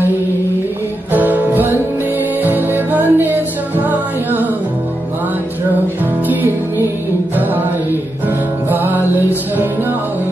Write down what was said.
भन्नेले भन्नेछ माया मात्र तिमी पाए बालै छैन।